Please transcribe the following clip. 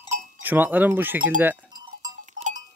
Çumakların bu şekilde.